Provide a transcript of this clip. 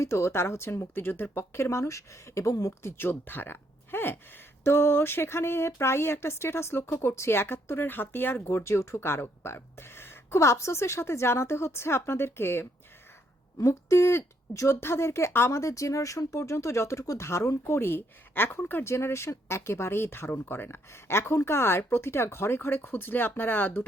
তারা হচ্ছেন মুক্তিযুদ্ধের পক্ষের মানুষ এবং মুক্তিযোদ্ধারা। হ্যাঁ, তো সেখানে প্রায়ই একটা স্ট্যাটাস লক্ষ্য করছি, ৭১-এর হাতিয়ার গর্জে উঠুক আরেকবার। খুব আফসোসের সাথে জানাতে হচ্ছে আপনাদেরকে, মুক্তিযোদ্ধাদেরকে আমাদের জেনারেশন পর্যন্ত যতটুকু ধারণ করি, এখনকার জেনারেশন একেবারেই ধারণ করে না। এখনকার প্রতিটা ঘরে ঘরে খুঁজলে আপনারা দুটো